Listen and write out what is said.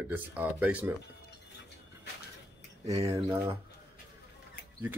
This basement, and you can.